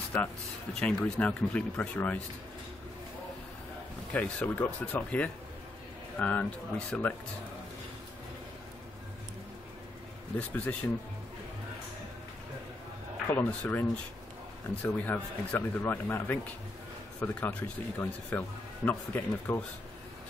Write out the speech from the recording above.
That the chamber is now completely pressurized. Okay, so we go up to the top here and we select this position, pull on the syringe until we have exactly the right amount of ink for the cartridge that you're going to fill. Not forgetting, of course, to